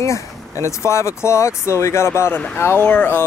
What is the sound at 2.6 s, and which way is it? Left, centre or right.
Speech, left.